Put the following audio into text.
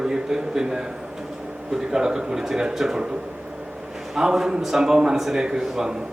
പോയിട്ട് പിന്നെ കുറ്റിക്കാടൊക്കെ പിടിച്ച് രക്ഷപ്പെട്ടു. ആ ഒരു സംഭവം മനസ്സിലേക്ക് വന്നു.